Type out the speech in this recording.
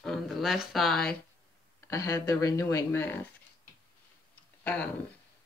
On the left side, I had the renewing mask.